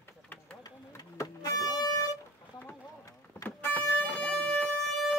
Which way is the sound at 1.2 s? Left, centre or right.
Left.